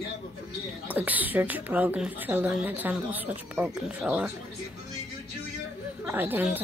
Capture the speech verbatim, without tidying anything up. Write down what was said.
Click Search Pro Controller and Nintendo Switch Pro Controller. Identify.